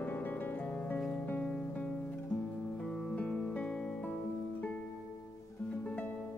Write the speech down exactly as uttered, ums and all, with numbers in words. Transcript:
(no speech)